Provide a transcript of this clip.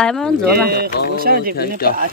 Muab ntxuav mas.